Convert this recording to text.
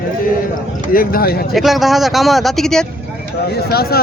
1.10. 1,10,000. कामा दाती किती आहेत? हे सहा सहा.